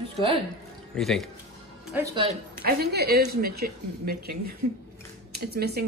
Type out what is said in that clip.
It's good. What do you think? It's good. I think it is missing. It's missing.